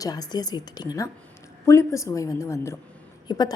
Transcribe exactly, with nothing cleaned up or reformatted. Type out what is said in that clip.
ஜாஸ்தியாக சேர்த்துட்டிங்கன்னா புளிப்பு சுவை வந்து வந்துடும். இப்போ.